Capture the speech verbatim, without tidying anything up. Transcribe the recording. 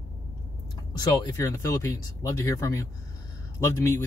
So if you're in the Philippines, love to hear from you. Love to meet with